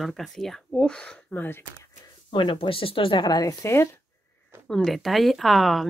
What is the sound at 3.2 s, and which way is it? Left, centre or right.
Speech, left.